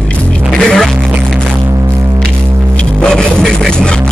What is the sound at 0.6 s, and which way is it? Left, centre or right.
Music, centre.